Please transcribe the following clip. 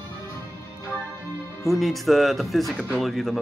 Who needs the physic ability the